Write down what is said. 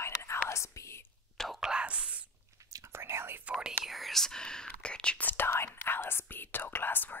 And Alice B. Toklas. For nearly 40 years, Gertrude Stein and Alice B. Toklas were